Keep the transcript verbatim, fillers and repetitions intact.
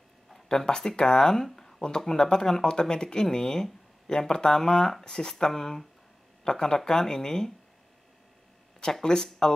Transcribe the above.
Dan pastikan untuk mendapatkan automatic ini, yang pertama sistem rekan-rekan ini checklist.